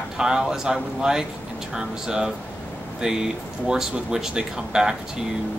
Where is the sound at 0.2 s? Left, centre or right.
Centre.